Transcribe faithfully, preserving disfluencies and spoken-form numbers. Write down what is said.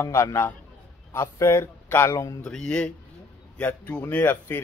Na affaire calendrier ya tournée ya Ferre.